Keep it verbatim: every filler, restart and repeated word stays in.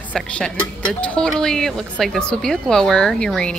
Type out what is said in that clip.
Section. The totally looks like this will be a glower, uranium.